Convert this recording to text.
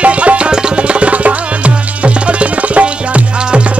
اسان تنهنجا ٻانها، اسين تنهنجا ٺاڪر.